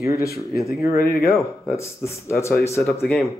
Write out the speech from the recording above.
I think you're ready to go. That's how you set up the game.